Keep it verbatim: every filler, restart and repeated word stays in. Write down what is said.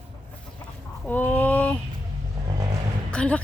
Oh. Kalaki.